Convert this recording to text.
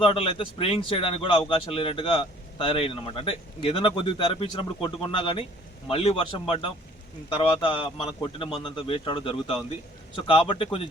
తోటలు అయితే స్ప్రేయింగ్ చేయడానికి కూడా అవకాశం లేనట్టుగా తయారైంది అనమాట. అంటే ఏదైనా కొద్దిగా తెరపించినప్పుడు కొట్టుకున్నా కానీ మళ్ళీ వర్షం పడడం, తర్వాత మనం కొట్టిన మందంతా వేస్ట్ అవడం జరుగుతూ ఉంది. సో కాబట్టి కొంచెం.